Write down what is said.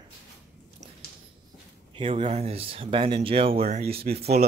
Here we are in this abandoned jail where it used to be full